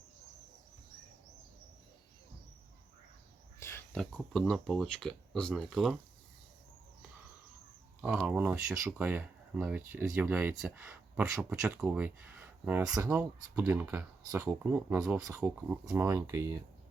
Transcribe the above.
Так, оп, одна паличка зникла. Ага, вона ще шукає, навіть з'являється першопочатковий сигнал з будинка Сахок. Ну, назвав Сахок з маленької.